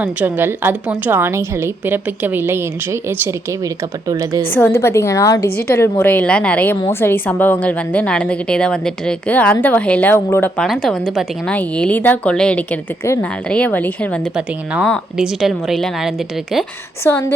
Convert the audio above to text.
மன்றங்கள் அது போன்ற ஆணைகளை பிறப்பிக்கவில்லை என்று எச்சரிக்கை விடுக்கப்பட்டுள்ளது. ஸோ வந்து பார்த்திங்கன்னா டிஜிட்டல் முறையில் நிறைய மோசடி சம்பவங்கள் வந்து நடந்துக்கிட்டே தான் வந்துட்டு இருக்குது. அந்த வகையில் உங்களோட பணத்தை வந்து பார்த்திங்கன்னா எளிதாக கொள்ளையடிக்கிறதுக்கு நிறைய வழிகள் வந்து பார்த்திங்கன்னா டிஜிட்டல் முறையில் நடந்துகிட்ருக்கு. ஸோ வந்து.